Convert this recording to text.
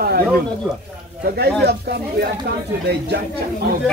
Wewe unajua? So guys, we have come to the junction of